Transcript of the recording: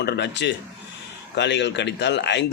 போன்ற நச்சு காலிகள் கடித்தால் 5.